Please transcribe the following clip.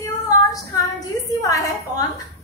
Launch time. Do you see what I have on?